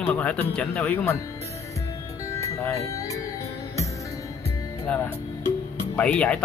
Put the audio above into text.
Mình có thể tinh chỉnh theo ý của mình. Đây là 7 dải.